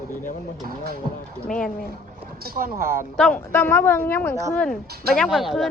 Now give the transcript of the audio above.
ดีเนี่ยมันบ่เห็นเงาเวลา แม่นแม่น แต่ก่อนผ่าน ต้องมาเบิ่งยามกลางคืนบ่ยามกลางคืน